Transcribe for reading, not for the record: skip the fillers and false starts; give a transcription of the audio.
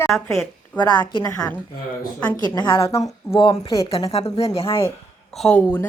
Plate เวลากินอาหารอังกฤษนะคะ เราต้อง warm plate ก่อนนะคะเพื่อนๆอย่าให้ cold นะ